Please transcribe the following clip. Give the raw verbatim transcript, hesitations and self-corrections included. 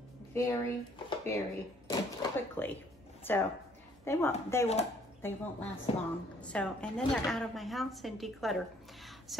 very, very quickly. So they won't, they won't, they won't last long. So, and then they're out of my house and declutter. So.